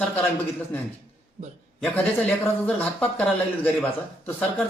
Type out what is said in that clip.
सरकार आम्ही बघितलंच नाही आणखी. एखाद्याच्या लेकराचा जर घातपात करायला लागले गरीबाचा, तर सरकार.